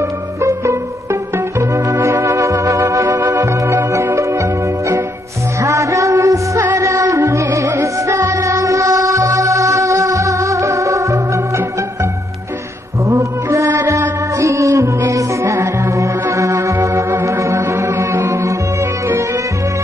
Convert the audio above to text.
사랑 사랑 내 사랑아, 옷가락지 내 사랑아.